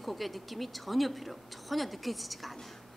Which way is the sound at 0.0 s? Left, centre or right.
Centre.